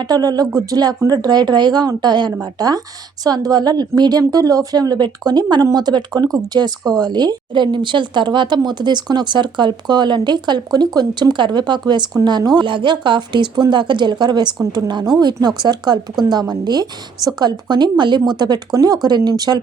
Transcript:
టమాటాలలో గుజ్జు లేకుండా డ్రైగా ఉంటాయి అనమాట. సో అందువల్ల మీడియం టు లో ఫ్లేమ్లో పెట్టుకొని మనం మూత పెట్టుకొని కుక్ చేసుకోవాలి. 2 నిమిషాల తర్వాత మూత తీసుకొని ఒకసారి కలుపుకోవాలండి. కలుపుకొని కొంచెం కరివేపాకు వేసుకున్నాను. అలాగే ఒక half tea spoon దాకా జీలకర్ర వేసుకుంటున్నాను. వీటిని ఒకసారి కలుపుకుందామండి. సో కలుపుకొని మళ్ళీ మూత పెట్టుకొని ఒక 2 నిమిషాలు.